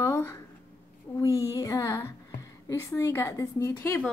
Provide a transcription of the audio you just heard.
We recently got this new table.